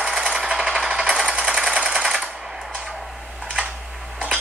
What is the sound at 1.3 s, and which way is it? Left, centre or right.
Sewing machine, right.